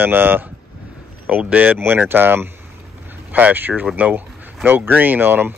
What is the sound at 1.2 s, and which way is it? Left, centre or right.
Speech, centre.